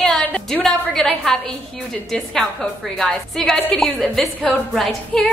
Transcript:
And do not forget I have a huge discount code for you guys. So you guys can use this code right here.